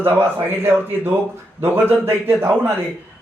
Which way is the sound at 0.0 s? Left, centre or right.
Right.